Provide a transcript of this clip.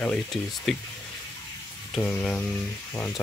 LED stick dengan lancar.